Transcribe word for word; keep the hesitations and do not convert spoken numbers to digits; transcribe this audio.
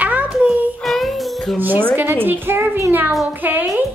Adley. Hey. Good morning. She's gonna take care of you now, okay?